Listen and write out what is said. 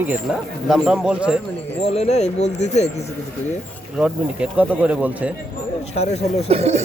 মিনিকেট না? দাম টাম বলছে? বলে নাই, বলতেছে কিছু কিছু করে। রড মিনিকেট কত করে বলছে? 1650।